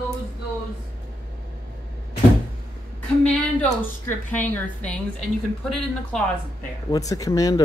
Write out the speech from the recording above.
Those commando strip hanger things, and you can put it in the closet there. What's a commando?